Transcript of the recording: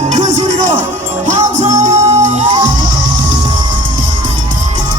큰 소리로 함성!